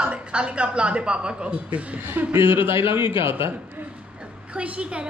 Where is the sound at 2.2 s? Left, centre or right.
Right.